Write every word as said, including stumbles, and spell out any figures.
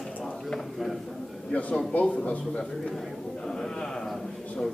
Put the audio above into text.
Yeah, so both of us would have to be enabled. So.